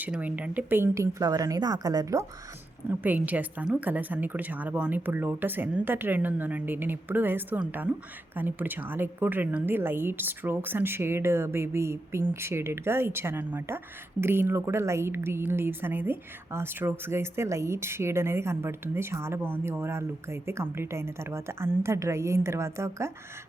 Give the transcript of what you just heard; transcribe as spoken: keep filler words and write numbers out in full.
ఏంటంటే painting flower అనేది ఆ కలర్లో పెయింట్ చేస్తాను. కలర్స్ అన్నీ కూడా చాలా బాగున్నాయి. ఇప్పుడు లోటస్ ఎంత ట్రెండ్ ఉందోనండి, నేను ఎప్పుడు వేస్తూ ఉంటాను, కానీ ఇప్పుడు చాలా ఎక్కువ ట్రెండ్ ఉంది. Light strokes and shade baby pink షేడెడ్గా ఇచ్చానమాట. గ్రీన్లో కూడా light green leaves అనేది స్ట్రోక్స్గా ఇస్తే లైట్ షేడ్ అనేది కనబడుతుంది. చాలా బాగుంది ఓవరాల్ లుక్ అయితే. కంప్లీట్ అయిన తర్వాత, అంతా డ్రై అయిన తర్వాత ఒక.